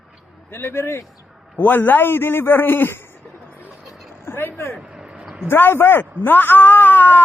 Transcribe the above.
Delivery. Walay delivery. Driver. Driver! Naa!